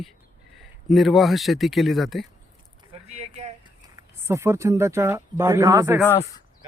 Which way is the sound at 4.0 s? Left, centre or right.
Centre.